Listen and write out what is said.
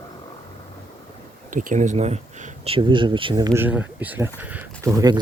Так я не знаю, чи виживе, чи не виживе після того, як.